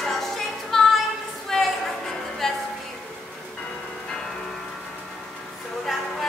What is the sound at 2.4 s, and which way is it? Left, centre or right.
Music, centre.